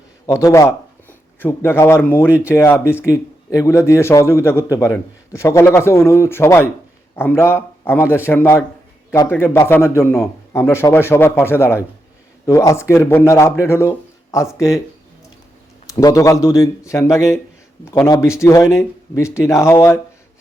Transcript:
অথবা শুকনো খাবার, মুড়ি, চেয়া, বিস্কিট এগুলো দিয়ে সহযোগিতা করতে পারেন। তো সকলের কাছে অনুরোধ, সবাই আমরা আমাদের সেনবাগ কাটাকে বাঁচানোর জন্য আমরা সবাই সবার পাশে দাঁড়াই। তো আজকের বন্যার আপডেট হলো, আজকে গতকাল দুদিন সেনবাগে কোনো বৃষ্টি হয়নি। বৃষ্টি না হওয়ায়।